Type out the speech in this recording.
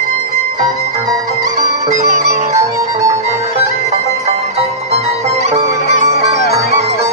(no speech)